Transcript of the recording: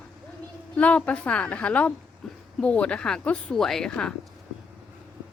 รอบปราสาทนะคะ รอบ โบสถ์อะค่ะ ก็สวยค่ะ